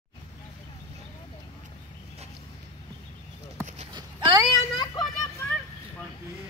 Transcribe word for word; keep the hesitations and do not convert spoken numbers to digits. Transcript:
અહીંયા નાખો ને પણ.